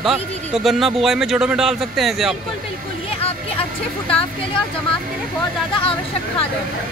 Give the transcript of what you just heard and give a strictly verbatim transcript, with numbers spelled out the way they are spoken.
जी, जी, जी। तो गन्ना बुआई में जड़ों में डाल सकते हैं इसे आप? बिल्कुल बिल्कुल, ये आपके अच्छे फुटाव के लिए और जमाव के लिए बहुत ज्यादा आवश्यक खाद है।